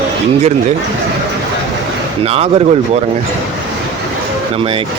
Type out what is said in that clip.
இங்கேருந்து நாகர்கோவில் போகிறேங்க. நம்ம.